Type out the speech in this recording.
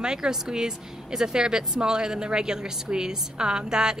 Micro squeeze is a fair bit smaller than the regular squeeze. That